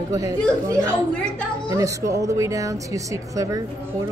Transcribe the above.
Go ahead. Do you see how weird that looks? And then scroll all the way down so you see Clever Portal.